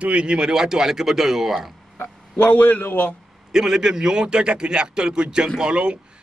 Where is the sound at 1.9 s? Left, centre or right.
Left.